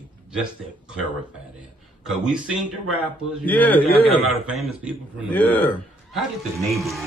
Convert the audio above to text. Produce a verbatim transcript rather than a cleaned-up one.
Just to clarify that. Cause we seen the rappers, you know, we got, Yeah, yeah. got a lot of famous people from the Yeah. hood. How did the neighborhood?